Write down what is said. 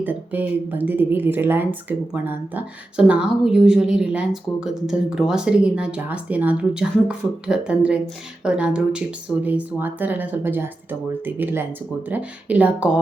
ದರ್ಬೆಗೆ ಬಂದಿದ್ದೀವಿ, ಇಲ್ಲಿ ರಿಲಯನ್ಸ್ಗೆ ಹೋಗೋಣ ಅಂತ. ಸೊ ನಾವು ಯೂಶ್ವಲಿ ರಿಲಯನ್ಸ್ಗೆ ಹೋಗೋದಂತಂದ್ರೆ ಗ್ರಾಸರಿಗಿನ್ನ ಜಾಸ್ತಿ ಏನಾದರೂ ಜಂಕ್ ಫುಡ್ ಅಂತಂದರೆ ಏನಾದರೂ ಚಿಪ್ಸು, ಲೇಸು ಆ ಥರ ಎಲ್ಲ ಸ್ವಲ್ಪ ಜಾಸ್ತಿ ತೊಗೊಳ್ತೀವಿ ರಿಲಯನ್ಸ್ಗೆ ಹೋದರೆ. ಇಲ್ಲ.